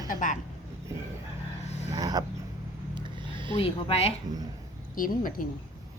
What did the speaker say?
ตะบาน มาครับ คุยเข้าไป กินบัดทีนี้